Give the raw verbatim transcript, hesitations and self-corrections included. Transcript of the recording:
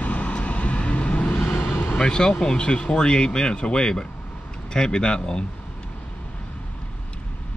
My cell phone says forty-eight minutes away, but can't be that long.